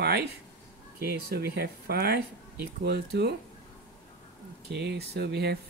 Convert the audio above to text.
5. Okay, so we have 5 equal to, okay, so we have